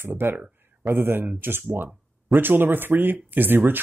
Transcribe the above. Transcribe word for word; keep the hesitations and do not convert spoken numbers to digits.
for the better, rather than just one. Ritual number three is the ritual.